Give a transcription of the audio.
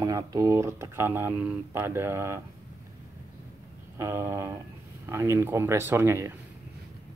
Mengatur tekanan pada angin kompresornya ya.